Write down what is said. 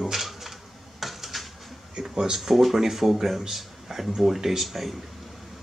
It was 424 grams at voltage 9.